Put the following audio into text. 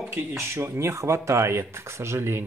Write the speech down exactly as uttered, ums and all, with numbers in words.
Еще не хватает, к сожалению.